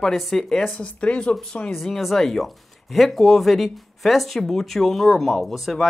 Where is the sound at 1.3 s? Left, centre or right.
Centre.